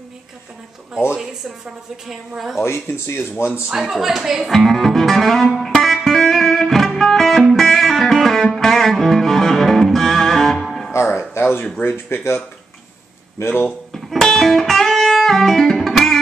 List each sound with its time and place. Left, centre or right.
2.0 s music: centre
2.6 s speech: left
3.7 s speech: centre
4.5 s music: centre
11.3 s a sound: left
12.1 s speech: left
13.4 s speech: left
13.9 s music: centre